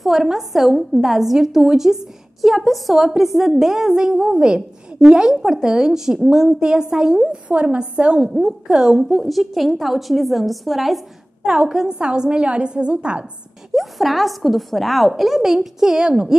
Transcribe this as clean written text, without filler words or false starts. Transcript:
Informação das virtudes que a pessoa precisa desenvolver. E é importante manter essa informação no campo de quem está utilizando os florais para alcançar os melhores resultados. E o frasco do floral, ele é bem pequeno e